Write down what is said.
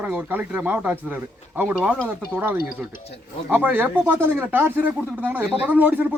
ஒரு கலெக்டர், மாவட்ட ஆட்சித்தலைவர், அவங்களோட வாழ்வாதாரத்தை தொடாதீங்க சொல்லிட்டு. அப்ப எப்ப பார்த்தாலும் எங்களை டார்ச்சரே கொடுத்துட்டு இருந்தாங்கன்னா, எப்ப பார்த்தாலும் நோட்டீஸ்.